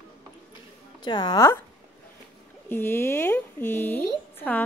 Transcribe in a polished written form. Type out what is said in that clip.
자, 1, 2, 3.